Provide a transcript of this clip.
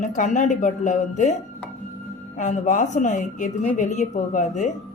கண்ணாடி பாட்டில் வந்து அந்த வாசனை எதுவுமே வெளியே போகாது.